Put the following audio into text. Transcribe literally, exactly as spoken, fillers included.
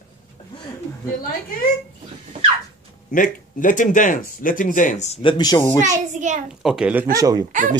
You like it? Make let him dance. Let him dance. Let me show you which. Try this again. Okay, let me show you. Let me.